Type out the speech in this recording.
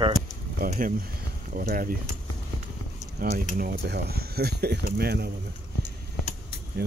Her, or him, or what have you. I don't even know what the hell. If a man or woman. You